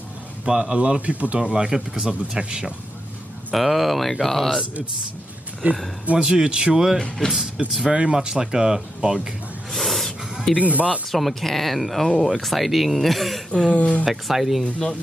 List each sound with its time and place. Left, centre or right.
0.5 s a man's voice: right
1.4 s speech: right
3.5 s speech: centre
5.6 s speech: right
6.1 s speech: right
7.0 s speech: centre
7.6 s a man's voice: right
9.7 s a sound: centre
10.5 s a man's voice: right
11.1 s speech: centre
13.7 s speech: left
14.0 s speech: centre
14.6 s speech: centre